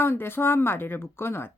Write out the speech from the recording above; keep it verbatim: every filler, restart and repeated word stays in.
가운데 소 한 마리를 묶어 놓았다.